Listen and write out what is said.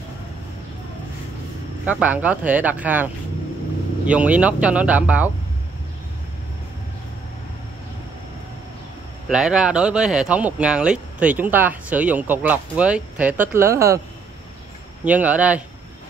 Các bạn có thể đặt hàng dùng inox cho nó đảm bảo. Lẽ ra đối với hệ thống 1000 lít thì chúng ta sử dụng cột lọc với thể tích lớn hơn. Nhưng ở đây